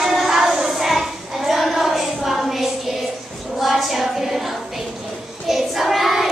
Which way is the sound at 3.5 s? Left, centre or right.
Centre.